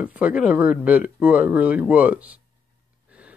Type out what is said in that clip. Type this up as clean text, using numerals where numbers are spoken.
If I could ever admit who I really was.